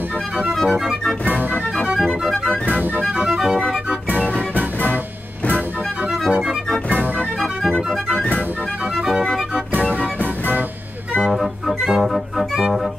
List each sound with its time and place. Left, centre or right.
0.6 s music: centre
1.2 s music: right
2.0 s music: centre
2.7 s music: right
3.3 s organ: centre
4.2 s music: right
6.9 s organ: right
7.3 s music: centre
9.8 s music: right
11.2 s music: centre